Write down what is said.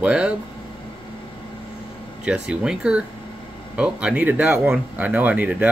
Webb. Jesse Winker. Oh, I needed that one. I know I needed that.